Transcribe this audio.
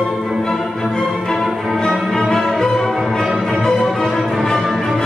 (no speech)